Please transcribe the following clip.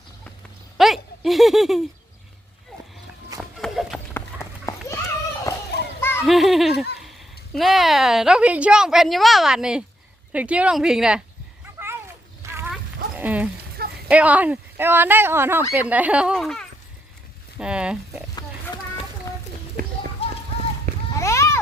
เฮ้ย แน่น้องพิงช่องเป็นอยู่ว่าบัดนี้ถือคิ้วน้องพิงเลย เออ ไอออนไอออนได้ออนห้องเป็นได้แล้ว เออ